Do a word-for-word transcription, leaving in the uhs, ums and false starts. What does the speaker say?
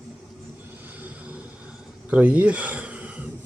Краї.